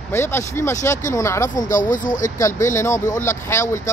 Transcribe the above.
ما يبقاش فيه مشاكل ونعرفوا نجوزه الكلبين، لأن هو بيقول لك حاول.